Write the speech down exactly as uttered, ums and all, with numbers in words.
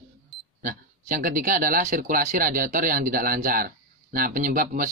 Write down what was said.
Nah, yang ketiga adalah sirkulasi radiator yang tidak lancar. Nah, penyebab.